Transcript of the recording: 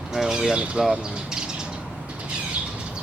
ในโรงเรียนอีกรอบนึง